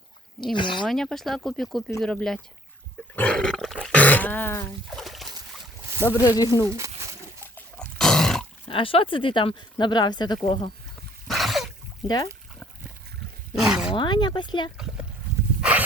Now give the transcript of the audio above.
І Моня пішла купі-купі вироблять. А, добре ригнув. А що це ти там набрався такого? Да? І Моня пішла.